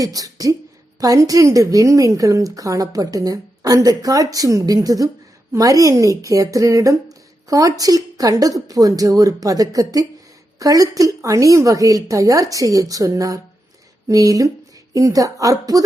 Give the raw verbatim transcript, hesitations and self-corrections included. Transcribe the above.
சுற்றி பன்னிரண்டு விண்மீன்களும் காணப்பட்டன. அந்த காட்சி முடிந்ததும் மரியன்னை கேத்தரினிடம் காட்சியில் கண்டது போன்ற ஒரு பதக்கத்தை கழுத்தில் அணியும் வகையில் தயார் செய்ய சொன்னார். மேலும் இந்த அற்புத.